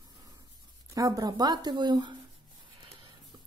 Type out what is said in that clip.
Обрабатываю.